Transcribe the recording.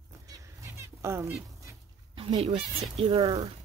Mate with either